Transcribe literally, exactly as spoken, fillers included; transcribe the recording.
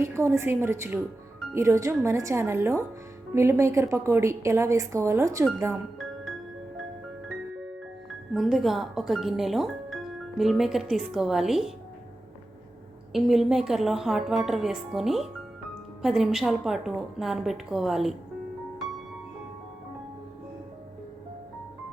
కోనసీమ రుచులు. ఈరోజు మన ఛానల్లో మిల్ మేకర్ పకోడీ ఎలా వేసుకోవాలో చూద్దాం. ముందుగా ఒక గిన్నెలో మిల్ మేకర్ తీసుకోవాలి. ఈ మిల్ మేకర్లో హాట్ వాటర్ వేసుకొని పది నిమిషాల పాటు నానబెట్టుకోవాలి.